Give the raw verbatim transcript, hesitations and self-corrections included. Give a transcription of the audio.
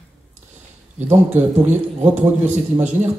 Et donc, pour reproduire cet imaginaire,